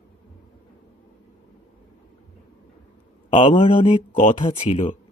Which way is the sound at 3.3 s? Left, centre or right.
Centre.